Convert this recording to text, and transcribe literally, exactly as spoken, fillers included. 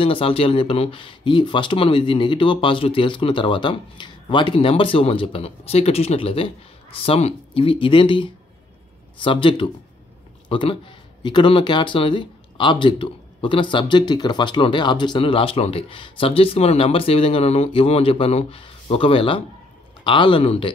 విధంగా సాల్వ్ చేయాలని చెప్పాను? ఈ ఫస్ట్ మనం ఇది నెగిటివ్ పాజిటివ్ తెలుసుకున్న తర్వాత వాటికి నెంబర్స్ ఇవ్వమని చెప్పాను. సో ఇక్కడ చూసినట్లయితే సమ్ ఇవి ఇదేంటి సబ్జెక్టు, ఓకేనా. ఇక్కడ ఉన్న క్యాట్స్ అనేది ఆబ్జెక్టు, ఓకేనా. సబ్జెక్ట్ ఇక్కడ ఫస్ట్లో ఉంటాయి, ఆబ్జెక్ట్స్ అనేవి లాస్ట్లో ఉంటాయి. సబ్జెక్ట్స్కి మనం నెంబర్స్ ఏ విధంగా ఇవ్వమని చెప్పాను? ఒకవేళ ఆల్ అని ఉంటే.